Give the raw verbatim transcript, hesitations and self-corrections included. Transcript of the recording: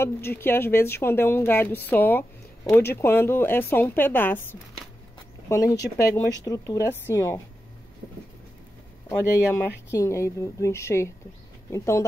De que às vezes quando é um galho só ou de quando é só um pedaço. Quando a gente pega uma estrutura assim, ó. Olha aí a marquinha aí do, do enxerto. Então,